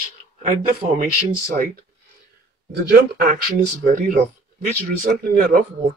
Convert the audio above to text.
At the formation site, the jump action is very rough, which results in a rough water.